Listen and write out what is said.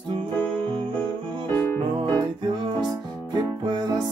Tú. No hay Dios que pueda.